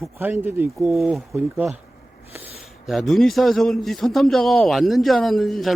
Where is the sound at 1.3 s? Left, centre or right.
Centre.